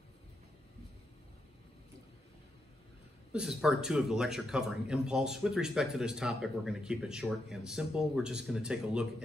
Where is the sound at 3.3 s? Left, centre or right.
Centre.